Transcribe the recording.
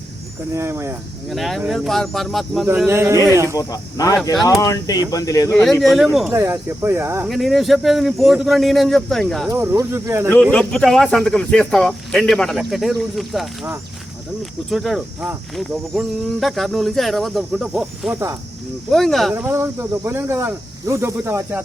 ఇక్కడ న్యాయమయ్యా? ఇంకా న్యాయం లేదు, పరమాత్మ. నేను వెళ్ళిపోతా, నాకు ఎలాంటి ఇబ్బంది లేదు. ఏం చేయలేము. ఎట్లయ్యా చెప్పయ్యా. ఇంకా నేనేం చెప్పేది? నేను పోగొట్టుకున్నా, నేనేం చెప్తా ఇంకా? ఏదో రూట్ చూపియా. నువ్వు దొబ్బుతావా, సంతకం చేస్తావా? రెండే మాటలే. ఒక్కటే రూట్ చెప్తా. అతను కూర్చుంటాడు, నువ్వు దొబ్బుకుంటా కర్నూలు నుంచి హైదరాబాద్ దొబ్బుకుంటా పో. పోతా. పో ఇంకా. హైదరాబాద్ వరకు దొబ్బలేను కదా, నువ్వు దొబ్బుతావా?